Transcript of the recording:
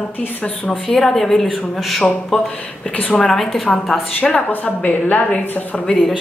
Tantissimo e sono fiera di averli sul mio shop perché sono veramente fantastici. E la cosa bella, che inizio a far vedere,